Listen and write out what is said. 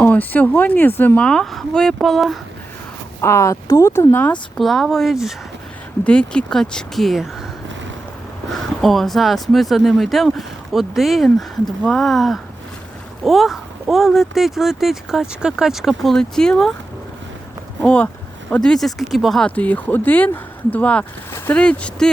О, сьогодні зима випала, а тут у нас плавають дикі качки. О, зараз ми за ними йдемо. Один, два. О, летить, летить качка, качка полетіла. О, дивіться, скільки багато їх. Один, два, три, чотири.